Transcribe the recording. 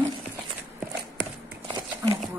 നമുക്ക്.